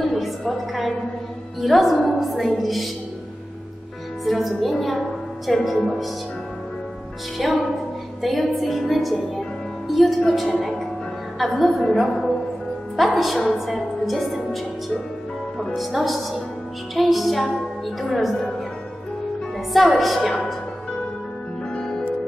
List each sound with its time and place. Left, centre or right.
0.0 s a sound: centre
1.6 s a woman's voice: centre
4.2 s a woman's voice: centre
7.3 s a woman's voice: centre
11.3 s a woman's voice: centre
15.7 s a woman's voice: centre
16.9 s music: centre
18.1 s a woman's voice: centre
19.7 s a woman's voice: centre
21.7 s music: centre